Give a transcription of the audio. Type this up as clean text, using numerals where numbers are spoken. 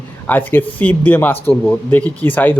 আজকে ছিপ দিয়ে মাছ তুলবো, দেখি কি সাইজ।